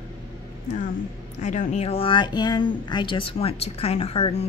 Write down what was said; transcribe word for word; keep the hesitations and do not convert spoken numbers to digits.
Um, I don't need a lot in. I just want to kind of harden.